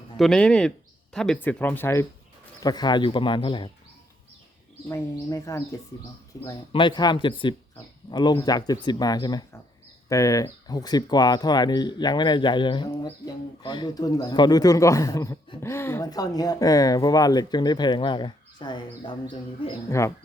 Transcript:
ตัวนี้นี่ถ้าเบ็ดเสร็จพร้อมใช้ราคาอยู่ประมาณเท่าไหร่ครับ ไม่ข้าม70ครับคิดไว้ ไม่ข้าม 70 ครับ เอาลงจาก 70 มาใช่ไหม ครับ แต่ 60 กว่าเท่าไหร่นี่ยังไม่แน่ใจใช่ไหม ยังขอดูทุนก่อน ขอดูทุนก่อน เดี๋ยวมันเข้าเนื้อ เออเพราะว่าเหล็กช่วงนี้แพงมากอะ ใช่ดำจนนี้แพง ครับ